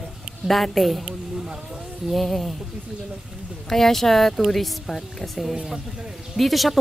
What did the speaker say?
Dati. Yeah. Kaya siya tourist spot kasi dito siya.